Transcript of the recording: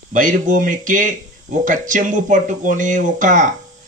బైరి భూమికి ఒక చెంబు పట్టుకొని ఒక